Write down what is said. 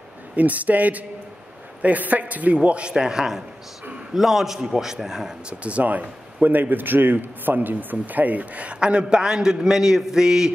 Instead, they effectively washed their hands, largely washed their hands of design when they withdrew funding from CAID and abandoned many of the